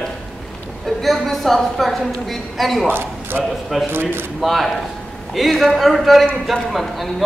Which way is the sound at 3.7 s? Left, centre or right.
Centre.